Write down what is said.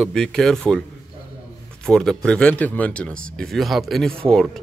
Be careful for the preventive maintenance. If you have any Ford.